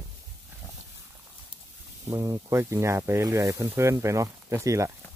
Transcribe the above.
เบิ่งควายกินหญ้าไปเรื่อยเพลินๆ ไปเนาะ จั่งซี้ล่ะ